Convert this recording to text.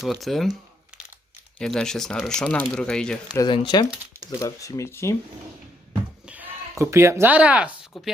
Złoty. Jedna już jest naruszona, druga idzie w prezencie. Zobaczcie mieci. Kupiłem. Zaraz! Kupiłem.